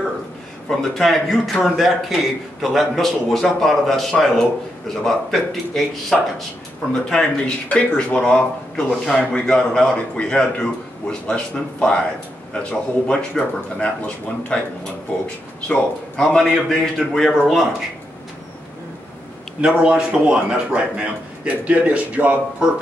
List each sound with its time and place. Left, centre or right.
0.7 s a man's voice: centre
13.0 s a man's voice: left
16.3 s a man's voice: centre
19.6 s a man's voice: centre